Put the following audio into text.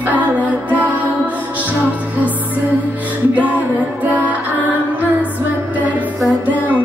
Фӕлӕ дӕу сӕрд хӕссы дӕ рӕттӕ ӕмӕ ӕз уӕддӕр фӕдӕн.